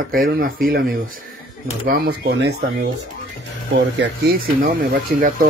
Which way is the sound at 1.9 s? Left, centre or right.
Right.